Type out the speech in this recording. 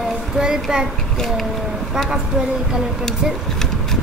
12 pack of 12 colour pencil.